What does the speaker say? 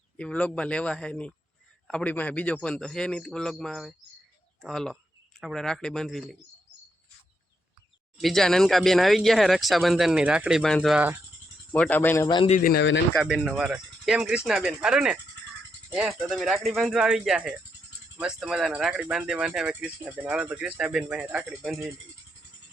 એ વ્લોગમાં લેવા હે નહીં, આપણી પાસે બીજો ફોન તો હે નહીં વ્લોગમાં આવે. તો હાલો, આપણે રાખડી બાંધવી લઈએ. બીજા નનકા બેન આવી ગયા છે રક્ષાબંધનની રાખડી બાંધવા. મોટા બેને બાંધી દીધી ને હવે નનકા બેનનો વારો છે. કેમ કૃષ્ણાબેન, સારું ને? હે, તો તમે રાખડી બાંધવા આવી ગયા છે. મસ્ત મજાના રાખડી બાંધી બાંધે હવે કૃષ્ણાબેન. હાલો તો કૃષ્ણાબેન પાસે રાખડી બાંધવી લઈએ.